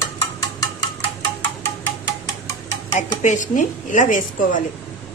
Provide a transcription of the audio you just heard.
Egg పేస్ట్ని ఇలా వేసుకోవాలి.